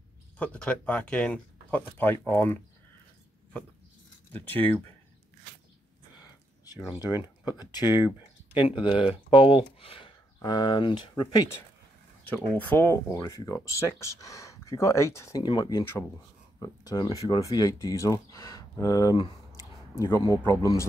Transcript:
Put the clip back in, put the pipe on, put the tube, see what I'm doing, put the tube into the bowl and repeat to all four, or if you've got six. If you've got eight, I think you might be in trouble. But if you've got a V8 diesel, you've got more problems.